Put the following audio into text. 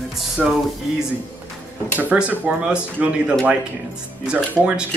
It's so easy. So first and foremost, you'll need the light cans. These are 4-inch